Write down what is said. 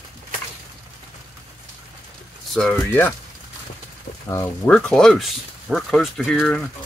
So yeah, we're close. We're close to hearing.